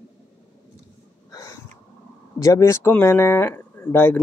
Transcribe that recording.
जब इसको मैंने डायग्नोस।